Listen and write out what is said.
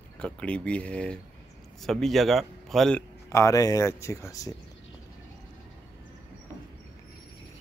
ककड़ी भी है, सभी जगह फल आ रहे हैं अच्छे खासे।